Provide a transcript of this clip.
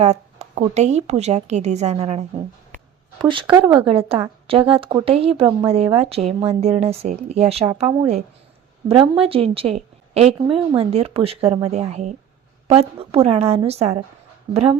कुठेही पूजा केली जाणार नाही. पुष्कर वगळता जगात कुठेही ब्रह्मदेवाचे मंदिर नसेल. या शापामुळे ब्रह्मजींचे एकमेव मंदिर पुष्करमध्ये आहे. पद्मपुराणानुसार.